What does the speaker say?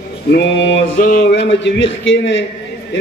نو زه وایم چې ویښ کښېنئ.